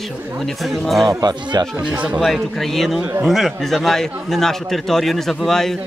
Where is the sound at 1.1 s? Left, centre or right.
Right.